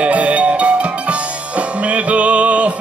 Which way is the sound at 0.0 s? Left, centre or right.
Right.